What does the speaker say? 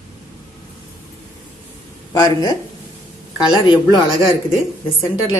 பாருங்க, கலர் எவ்வளோ அழகா இருக்குது. இந்த சென்டர்ல.